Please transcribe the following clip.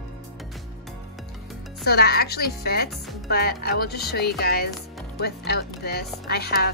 So that actually fits, but I will just show you guys without this. I have